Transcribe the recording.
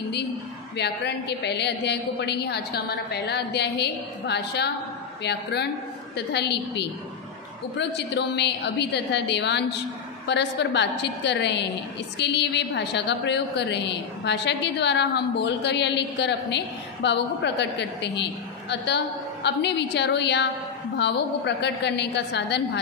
हिंदी व्याकरण के पहले अध्याय को पढ़ेंगे। आज का हमारा पहला अध्याय है भाषा, व्याकरण तथा लिपि। उपरोक्त चित्रों में अभि तथा देवांश परस्पर बातचीत कर रहे हैं। इसके लिए वे भाषा का प्रयोग कर रहे हैं। भाषा के द्वारा हम बोलकर या लिखकर अपने भावों को प्रकट करते हैं। अतः अपने विचारों या भावों को प्रकट करने का साधन।